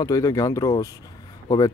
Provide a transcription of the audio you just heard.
Το ίδιο και ο άντρος ο.